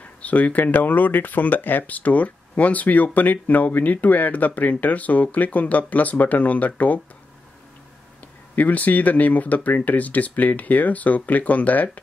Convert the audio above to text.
So you can download it from the App Store. Once we open it, now we need to add the printer. So click on the plus button on the top. You will see the name of the printer is displayed here. So click on that.